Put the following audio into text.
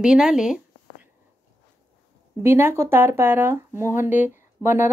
बिनाको तार पाएर मोहनले।